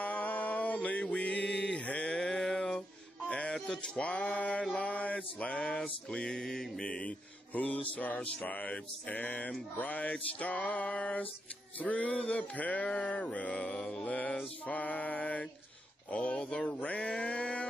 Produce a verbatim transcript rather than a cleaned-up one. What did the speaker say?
Proudly we hail at the twilight's last gleaming, whose star stripes and bright stars through the perilous fight. Oh, the ramparts.